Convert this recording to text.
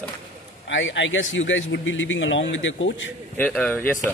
I guess you guys would be leaving along with your coach? Yes, sir.